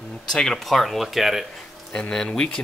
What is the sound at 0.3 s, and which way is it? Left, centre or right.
Speech, centre.